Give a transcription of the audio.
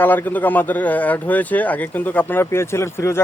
Colour কিন্তু আমাদের add হয়েছে। আগে কিন্তু আপনারা পেয়েছিলেন ফিরোজা।